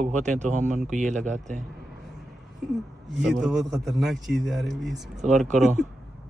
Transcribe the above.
होते हैं तो हम उनको ये लगाते हैं। ये तो बहुत खतरनाक चीज़ है यार। सब्र करो।